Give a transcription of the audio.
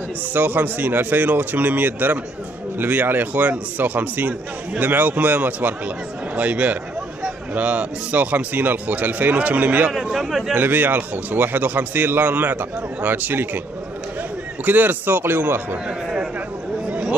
56 2800 درهم البيع الاخوان 56. دمعه وكمامه تبارك الله، الله يبارك. راه 56 الخوت، 2800 البيع الخوت، 51 لا المعطى. هادشي اللي كاين. وكي داير السوق اليوم اخوان؟